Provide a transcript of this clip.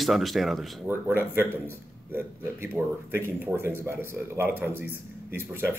To understand others. We're not victims, that people are thinking poor things about us. A lot of times these perceptions.